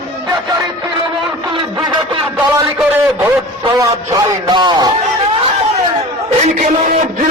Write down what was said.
বেচারি তৃণমূল, তুমি বিজেপির দালালি করে ভোট পাওয়া যায় না। ইনকিলাব।